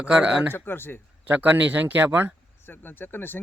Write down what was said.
ચક્કર અને ચક્કર છે. ચક્કરની સંખ્યા પણ. ચક્કરની.